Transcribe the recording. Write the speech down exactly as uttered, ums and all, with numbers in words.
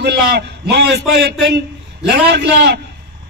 ला मा स्पायतन लड़ाकला।